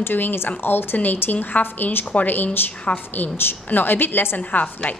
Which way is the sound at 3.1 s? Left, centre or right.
Left.